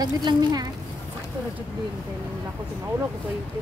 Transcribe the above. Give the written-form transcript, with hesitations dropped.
Saglit lang mi ha. Sakto ra jud din kay lako si maulo ko kay.